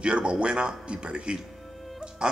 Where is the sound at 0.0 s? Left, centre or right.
Right.